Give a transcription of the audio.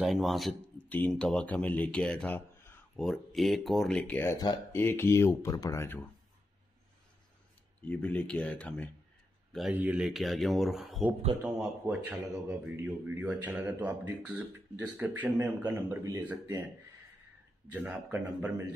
Design वहाँ से 3 तवा का मैं लेके आया था और एक और लेके आया था, एक ये ऊपर पड़ा जो ये भी लेके आया था मैं। गाइस ये लेके आ गया हूँ और होप करता हूँ आपको अच्छा लगा होगा वीडियो। वीडियो अच्छा लगा तो आप डिस्क्रिप्शन में उनका नंबर भी ले सकते हैं, जनाब का नंबर मिल।